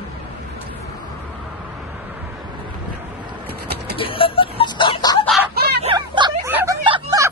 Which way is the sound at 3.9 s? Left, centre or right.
Left.